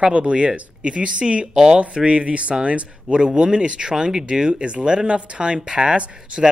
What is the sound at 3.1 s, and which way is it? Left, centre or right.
Speech, right.